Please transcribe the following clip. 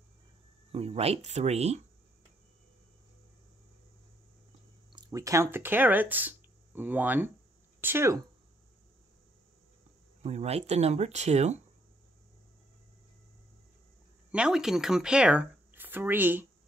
We write 3. We count the carrots. 1, 2. We write the number 2. Now we can compare 3